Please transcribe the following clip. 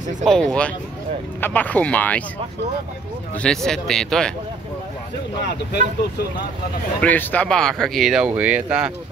Porra, abaixou mais. 270, olha. Seu nada, perguntou o seu nada lá na O preço tá baixo aqui da ovelha, tá?